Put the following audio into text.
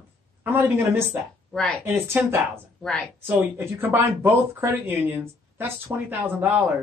I'm not even going to miss that. Right. And it's $10,000. Right. So if you combine both credit unions, that's $20,000.